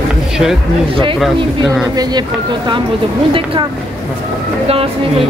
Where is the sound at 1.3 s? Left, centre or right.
Right.